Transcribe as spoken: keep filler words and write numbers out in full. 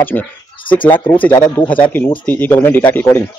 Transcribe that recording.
में सिक्स लाख करोड़ से ज्यादा दो हज़ार के नोट्स थे एक गवर्नमेंट डेटा के अकॉर्डिंग।